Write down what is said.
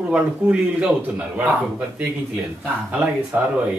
వాళ్ళు కూలీలుగా అవుతున్నారు, వాళ్ళకు ప్రత్యేకించి లేదు. అలాగే సారు.